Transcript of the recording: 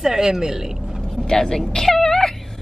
Emily? Doesn't care.